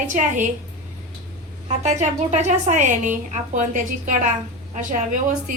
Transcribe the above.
आहे. हाताच्या बोटाच्या साहाय्याने आपण त्याची कडा अशा व्यवस्थित.